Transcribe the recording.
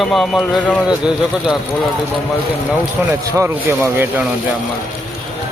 માલ વેચાણો છે, જોઈ શકો છો. આ ક્વોલિટીમાં માલ છે, 906 રૂપિયામાં વેચાણો છે આ માલ.